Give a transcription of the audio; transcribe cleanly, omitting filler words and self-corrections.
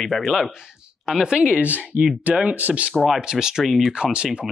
very low. And the thing is, you don't subscribe to a stream you consume from a